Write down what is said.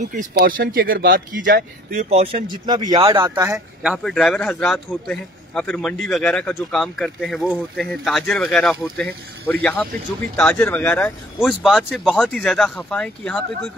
कि इस पोर्शन की अगर बात की जाए तो ये पोर्शन जितना भी यार्ड आता है यहाँ पे ड्राइवर हजरात होते हैं या फिर मंडी वगैरह का जो काम करते हैं वो होते हैं, ताजर वगैरह होते हैं। और यहाँ पे जो भी ताजर वगैरह है वो इस बात से बहुत ही ज़्यादा खफा है कि यहाँ पे कोई।